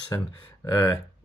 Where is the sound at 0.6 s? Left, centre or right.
Left.